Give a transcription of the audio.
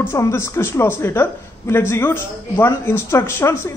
From this crystal oscillator, we'll execute one instructions.